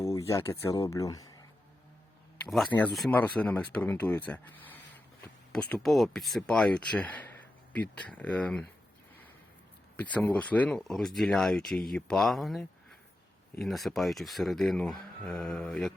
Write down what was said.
Як я це роблю? Власне, я з усіма рослинами експериментую це. Поступово підсипаючи під саму рослину, розділяючи її пагони і насипаючи всередину, як